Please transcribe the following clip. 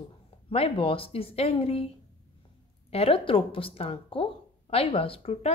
My boss is angry. Ero troppo stanco. I was too tired.